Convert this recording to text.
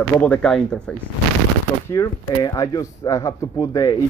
RoboDK interface. So here I just have to put the